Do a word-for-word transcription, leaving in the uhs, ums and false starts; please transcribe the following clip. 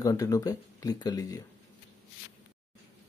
Continue पे click कर लीजिए।